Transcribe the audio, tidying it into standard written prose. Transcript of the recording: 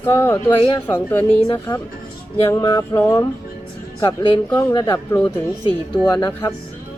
ก็ตัว X2 ตัวนี้นะครับ ยังมาพร้อม กับเลนส์กล้องระดับโปรถึง 4 ตัวนะครับ